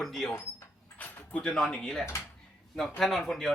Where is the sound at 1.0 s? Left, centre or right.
Left.